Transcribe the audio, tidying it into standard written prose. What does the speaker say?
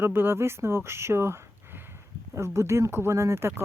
Робила висновок, що в будинку вона не така.